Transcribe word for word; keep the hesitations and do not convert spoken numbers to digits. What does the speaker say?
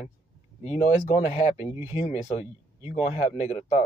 You know, it's gonna happen. You human, so you gonna have negative thoughts.